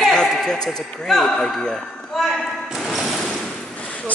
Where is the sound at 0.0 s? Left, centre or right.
Centre.